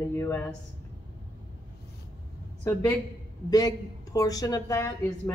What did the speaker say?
The U.S. So big, big portion of that is